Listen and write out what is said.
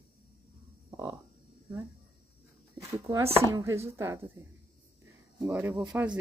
Ó, né? E ficou assim o resultado dele. Agora eu vou fazer.